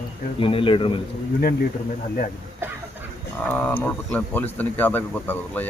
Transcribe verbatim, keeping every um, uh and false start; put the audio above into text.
Union leader ಮೇಲೆ. Union leader ಮೇಲೆ ಹಲ್ಲೆ ಆಗಿದೆ. ಆ, ನೋಡ್ಬೇಕಲ್ಲ, ಪೊಲೀಸ್ ತನಿಖೆ ಆದಾಗ ಗೊತ್ತಾಗೋದಿಲ್ಲ.